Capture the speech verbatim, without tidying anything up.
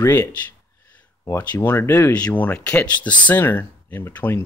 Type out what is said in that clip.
Rich. What you want to do is you want to catch the center in between.